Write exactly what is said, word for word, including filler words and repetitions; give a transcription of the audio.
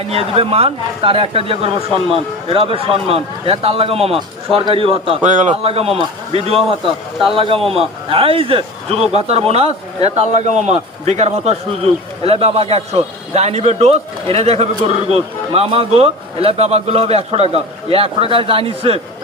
নিয়ে দিবে মান, তার একটা দিয়ে করবো সম্মান, এরা হবে সম্মান। এ তার লাগা মামা সরকারি ভাতা, তার লাগা মামা বিধবা ভাতা, তার লাগা মামা এই যে যুবক ভাতার বোনাস, এ তার লাগা মামা বেকার ভাতার সুযোগ। এলা বাবাকে একশো যাই নিবে ডোজ, এটা দেখাবে গরুর গোস মামা গো। এলা বাবাগুলো হবে একশো টাকা, এ একশো টাকায় যাই নিচ্ছে।